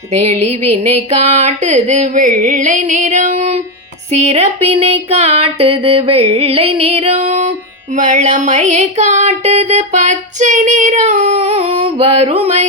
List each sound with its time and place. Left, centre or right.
0.2 s music: right
1.2 s a sound: right
4.1 s music: right